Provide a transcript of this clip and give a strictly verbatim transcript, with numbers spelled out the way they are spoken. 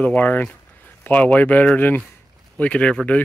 The wiring probably way better than we could ever do.